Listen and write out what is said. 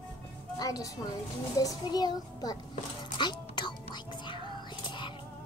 I just want to do this video, but I don't like salad.